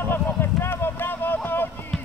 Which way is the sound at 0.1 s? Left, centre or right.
Left.